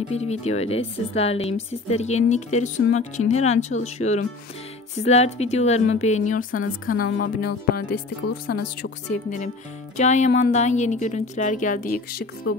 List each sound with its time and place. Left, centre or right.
0.1 s speech: left
6.9 s speech: left